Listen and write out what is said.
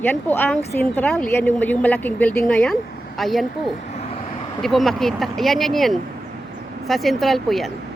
Yan po ang Central. Yan yung malaking building na yan. Ayan po. Hindi po makita. Ayan, yan, yan. Sa Central po yan.